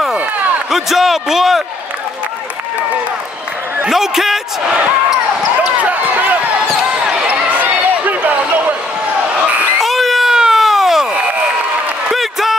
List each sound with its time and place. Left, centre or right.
0.7 s a man's voice: centre
3.9 s a man's voice: centre
4.6 s basketball bounce: centre
5.8 s basketball bounce: right
6.5 s basketball bounce: centre
7.2 s basketball bounce: right
9.8 s crowd: centre
10.3 s baby cry: centre
11.1 s a sound: right
12.1 s a sound: centre